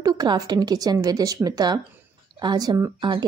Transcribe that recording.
To craft and kitchen with Ishmita. आज हम आगे।